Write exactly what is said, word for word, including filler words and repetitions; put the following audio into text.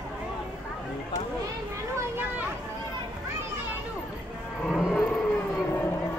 Hindi pa.